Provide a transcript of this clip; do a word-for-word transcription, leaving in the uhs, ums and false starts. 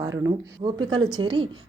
వారును గోపికలు చేరి.